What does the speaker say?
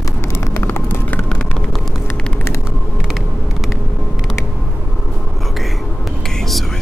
Okay, so I